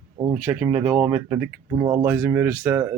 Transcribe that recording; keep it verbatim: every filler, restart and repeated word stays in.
Onun çekimine devam etmedik. Bunu Allah izin verirse.